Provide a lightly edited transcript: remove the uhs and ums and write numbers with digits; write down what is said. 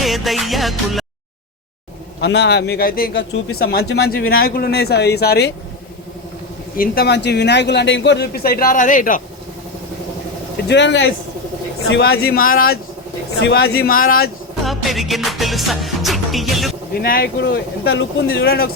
లేదయ్యా కుల. అన్న మీకైతే ఇంకా చూపిస్తా, మంచి మంచి వినాయకులు ఉన్నాయి సార్ ఈసారి. ఇంత మంచి వినాయకులు అంటే ఇంకోటి చూపిస్తా, ఇటు రారా రే, ఇటు ఇటు చూడండి గైస్, శివాజీ మహారాజ్, శివాజీ మహారాజ్ పెరిగెను తెలుసా చిట్టి ఎలుక. వినాయకుడు ఎంత లుక్ ఉంది చూడండి ఒకసారి.